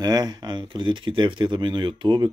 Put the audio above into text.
Né? Acredito que deve ter também no YouTube.